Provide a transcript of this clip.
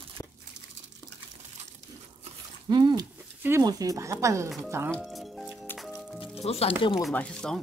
튀김옷이 바삭바삭해서 좋다. 소스 안 찍어 먹어도 맛있어.